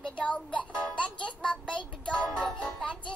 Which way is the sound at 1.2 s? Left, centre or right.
Centre.